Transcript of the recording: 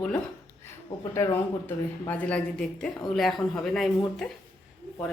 বললো ওপরটা রং করতে হবে, বাজে লাগছে দেখতে, ওগুলো এখন হবে না এই মুহূর্তে, পরে।